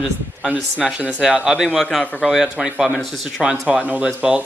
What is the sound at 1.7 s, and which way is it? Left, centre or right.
A man's voice, centre.